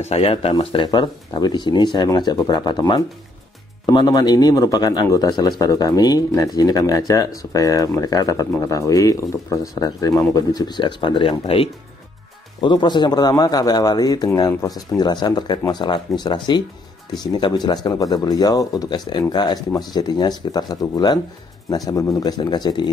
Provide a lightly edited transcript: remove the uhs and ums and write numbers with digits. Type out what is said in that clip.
Saya dan Mas Driver, tapi di sini saya mengajak beberapa teman. Teman-teman ini merupakan anggota sales baru kami. Nah, di sini kami ajak supaya mereka dapat mengetahui untuk proses serah terima mobil Mitsubishi Xpander yang baik. Untuk proses yang pertama, kami awali dengan proses penjelasan terkait masalah administrasi. Di sini kami jelaskan kepada beliau untuk STNK estimasi jadinya sekitar 1 bulan. Nah, sambil menunggu STNK jadi.